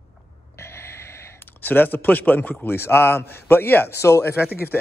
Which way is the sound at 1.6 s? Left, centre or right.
Left.